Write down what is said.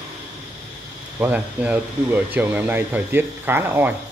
Vâng, buổi chiều ngày hôm nay thời tiết khá là oi.